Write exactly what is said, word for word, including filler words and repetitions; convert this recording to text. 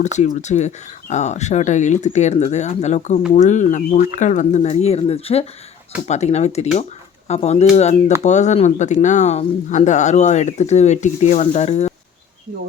பிடிச்சி பிடிச்சி ஷர்ட்டை இழுத்துகிட்டே இருந்தது. அந்தளவுக்கு முள் முட்கள் வந்து நிறைய இருந்துச்சு. ஸோ பார்த்திங்கனாவே தெரியும். அப்போ வந்து அந்த பர்சன் வந்து பார்த்திங்கன்னா அந்த அருவாவை எடுத்துகிட்டு வெட்டிக்கிட்டே வந்தார்.